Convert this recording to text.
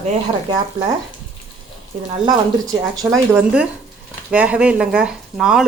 வேகிற கேப்பில் இது நல்லா வந்துருச்சு. ஆக்சுவலாக இது வந்து வேகவே இல்லைங்க. 4